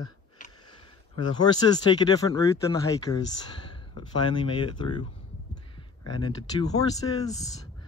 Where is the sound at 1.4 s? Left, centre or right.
Centre.